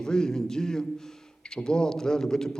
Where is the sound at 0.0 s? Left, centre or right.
Centre.